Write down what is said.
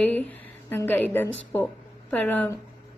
Ng guidance po para.